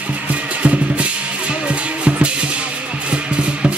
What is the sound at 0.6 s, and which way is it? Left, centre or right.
Music, right.